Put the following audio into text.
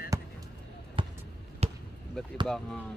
Iba't ibang